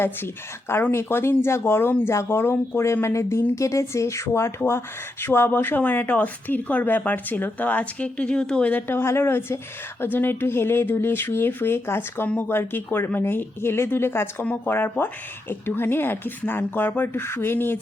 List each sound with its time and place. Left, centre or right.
0.7 s speech: left; by 8.8 s centre
8.9 s speech: left
14.4 s speech: left